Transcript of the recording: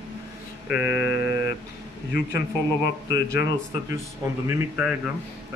You can follow up the general status on the mimic diagram.